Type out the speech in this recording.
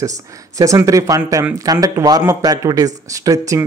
Session 3 fun time. Conduct warm-up activities, stretching,